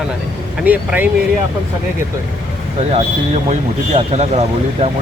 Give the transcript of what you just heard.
राहणार आहे आणि प्राईम एरिया आपण सगळे घेतोय. तरी आजची जी मोहीम होती ती अचानक राबवली, त्यामुळे.